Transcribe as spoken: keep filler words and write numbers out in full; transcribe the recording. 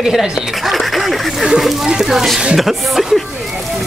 選んでいいですか？ダッセ。